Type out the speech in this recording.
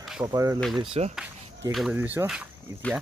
পপাৰো লৈ লৈছোঁ, কেকো লৈ লৈছোঁ। এতিয়া।